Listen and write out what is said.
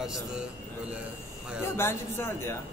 Açtı böyle hayal. Ya bence güzeldi ya.